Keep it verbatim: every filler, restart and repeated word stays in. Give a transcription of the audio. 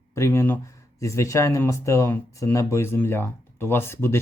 Порівняно зі звичайним мастилом це небо і земля. Тобто у вас буде.